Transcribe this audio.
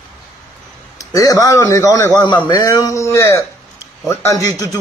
အေးအဘတော့နေကောင်းတယ်ကွာ။ ဟိုမှာမင်းရဲ့ဟိုအန်တီတူတူ။